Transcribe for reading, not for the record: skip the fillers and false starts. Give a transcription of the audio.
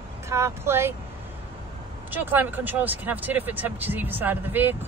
CarPlay, dual climate control, so you can have two different temperatures either side of the vehicle.